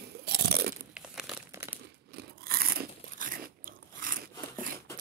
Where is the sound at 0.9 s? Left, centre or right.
Centre.